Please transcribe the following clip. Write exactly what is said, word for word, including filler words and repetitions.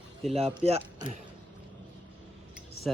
Tilapia.